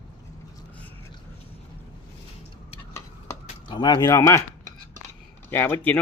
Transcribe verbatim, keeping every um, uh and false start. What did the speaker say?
เอามาพี่น้องมา อยากไปกิน。